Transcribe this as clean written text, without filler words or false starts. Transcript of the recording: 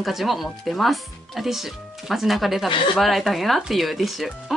ンカチも持ってます。あ、ティッシュ。街中で多分配られたんやなっていうティッシュ。